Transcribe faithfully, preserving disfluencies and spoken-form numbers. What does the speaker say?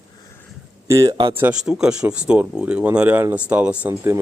І, а ця штука, що в стовбурі, вона реально стала сантиметрів.